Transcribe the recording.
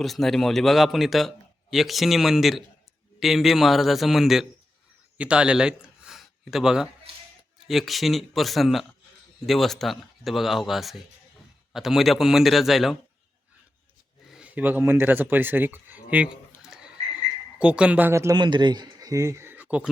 कृष्णारी माऊली. बघा, आपण इथं यक्षिणी मंदिर, टेंबे महाराजाचं मंदिर इथं आलेलं आहेत. इथं बघा, यक्षिणी प्रसन्न देवस्थान. इथं बघा, अवघा असं आहे. आता मध्ये आपण मंदिरात जायला. हे बघा मंदिराचा परिसर. हे कोकण भागातलं मंदिर आहे हे. कोकण.